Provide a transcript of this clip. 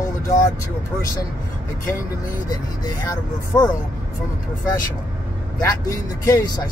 The dog to a person that came to me that they had a referral from a professional. That being the case, I